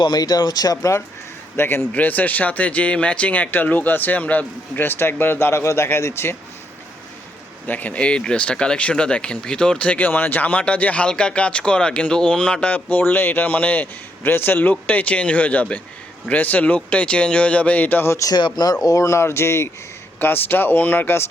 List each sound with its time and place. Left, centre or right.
0.0 s speech: left
0.8 s speech: left
1.5 s speech: left
7.7 s speech: left
18.3 s speech: left
18.9 s speech: left